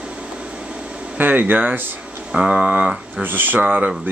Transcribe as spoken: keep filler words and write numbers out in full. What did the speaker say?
Hey guys, uh, there's a shot of the